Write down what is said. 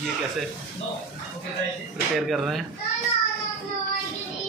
ये कैसे प्रिपेयर कर रहे हैं।